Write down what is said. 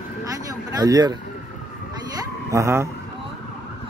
Año Ayer. ¿Ayer? Ajá.